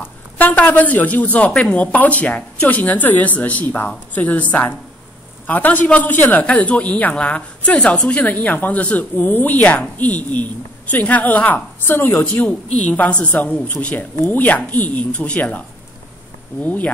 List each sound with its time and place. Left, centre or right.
0.0 s a woman's voice: left
11.8 s a woman's voice: left